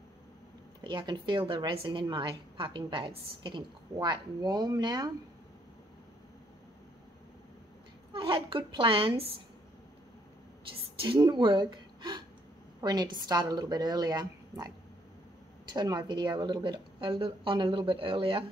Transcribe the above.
But yeah, I can feel the resin in my piping bags getting quite warm now. I had good plans, just didn't work. We need to start a little bit earlier, like turn my video on a little bit earlier.